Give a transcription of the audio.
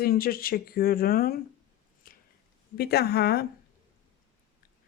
Zincir çekiyorum. Bir daha.